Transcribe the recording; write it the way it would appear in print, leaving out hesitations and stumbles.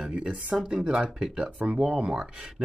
You is something that I picked up from Walmart.